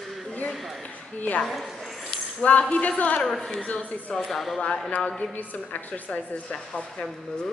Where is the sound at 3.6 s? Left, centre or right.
Left.